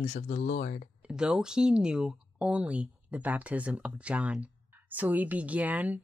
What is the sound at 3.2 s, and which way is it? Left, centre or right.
Speech, centre.